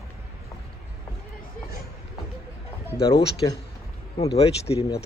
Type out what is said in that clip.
Дорожки. Ну, 2,4 метра.